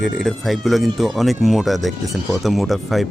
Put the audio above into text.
এটার পাইপগুলো কিন্তু অনেক মোটা, দেখতেছেন কত মোটা পাইপ।